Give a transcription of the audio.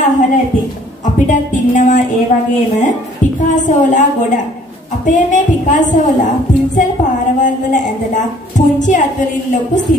අහලා ඇති. අපිටත් ඉන්නවා ඒ වගේම පිකාසෝලා ගොඩක්. අපේ මේ පිකාසෝලා පින්සල් පාරවල් වල ඇඳලා පුංචි අත්වලින් ලොකු.